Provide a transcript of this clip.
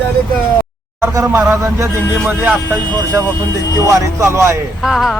सावरकर महाराजांच्या दिंडीमध्ये 28 वर्षापासून त्यांची वारी चालू आहे. हा हा.